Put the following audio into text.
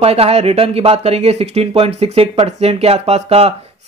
का है। रिटर्न की बात करेंगे 16.68% के आसपास का।